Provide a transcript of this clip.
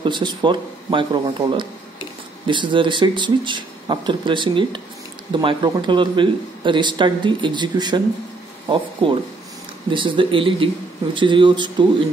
Pulses for microcontroller. This is the reset switch. After pressing it, the microcontroller will restart the execution of code. This is the LED which is used to